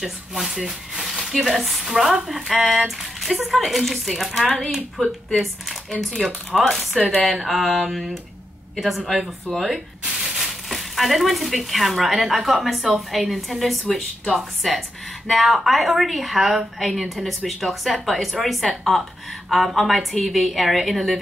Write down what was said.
Just want to give it a scrub, and this is kind of interesting. Apparently you put this into your pot so then it doesn't overflow. I then went to BicCamera and then I got myself a Nintendo Switch dock set. Now I already have a Nintendo Switch dock set, but it's already set up on my TV area in the living